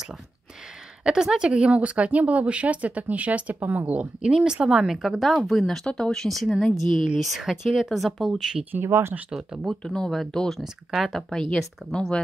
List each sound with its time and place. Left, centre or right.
1.0 s a woman's voice: centre
4.8 s speech: centre
5.9 s speech: centre
6.2 s speech: centre
7.2 s speech: centre
8.8 s speech: right
9.3 s speech: centre
9.7 s speech: centre
10.6 s speech: centre
11.1 s speech: centre